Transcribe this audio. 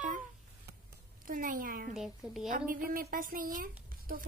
तो नहीं आया। देख लिया। अभी भी मेरे पास नहीं है तो।